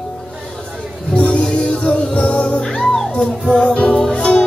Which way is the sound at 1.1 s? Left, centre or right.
Left.